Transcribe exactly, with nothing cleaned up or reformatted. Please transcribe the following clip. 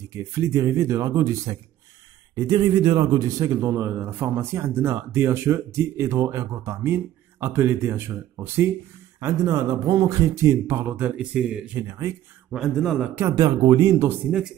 Les dérivés de l'ergot du seigle. Les dérivés de l'ergot du seigle dans la pharmacie, عندنا D H E, dihydroergotamine, appelé D H E aussi. عندنا la bromocriptine, Parlodel et ses génériques, وعندنا la cabergoline, Dostinex.